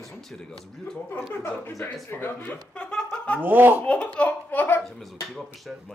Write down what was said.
Gesund hier, Digga. Also Real Talk, unser Essverhalten hier. Wow! What the fuck? Ich habe mir so Kebab bestellt.